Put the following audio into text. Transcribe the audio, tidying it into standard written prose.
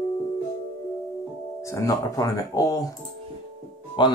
So not a problem at all. One